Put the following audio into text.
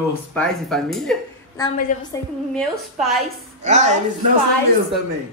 Meus pais e família? Não, mas eu vou sair com meus pais. Ah, eles não são meus também.